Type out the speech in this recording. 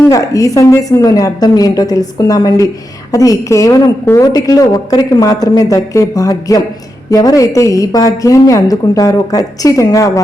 ఈ సందేశంలోని అర్థం ఏంటో తెలుసుకుందామండి. అది కేవలం కోటికిలో ఒక్కరికి మాత్రమే దక్కే భాగ్యం. ఎవరైతే ఈ భాగ్యాన్ని అందుకుంటారో ఖచ్చితంగా.